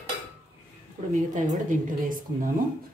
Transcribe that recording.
ఇప్పుడు మిగతావి కూడా దీంట్లో వేసుకుందాము.